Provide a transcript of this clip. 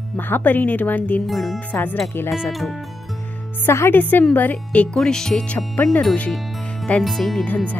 महापरिनिर्वाण दिन म्हणून साजरा केला जातो. 6 डिसेंबर 1956 रोजी त्यांचे निधन झाले.